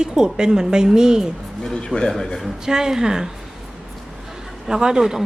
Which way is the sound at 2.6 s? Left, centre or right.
Centre.